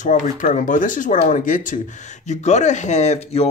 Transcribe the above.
12-week program. But this is what I want to get to. You got to have your